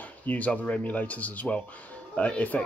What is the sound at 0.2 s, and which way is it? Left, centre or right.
Speech, left.